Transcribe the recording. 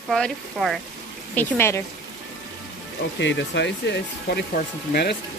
44 centimeters. Okay, the size is 44 centimeters.